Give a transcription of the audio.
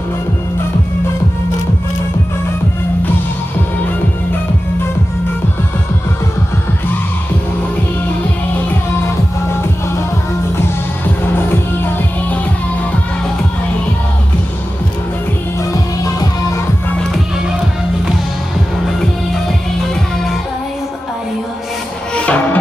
Bye, adios.